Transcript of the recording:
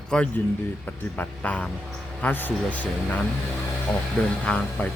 ก็ยินดีปฏิบัติตาม พระสุรเสนนั้นออกเดินทางไป